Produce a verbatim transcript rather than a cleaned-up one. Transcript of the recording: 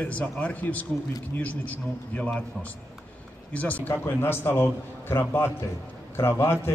Za arhivsku i knjižničnu djelatnost. Iza kako je nastala od krabate, kravate.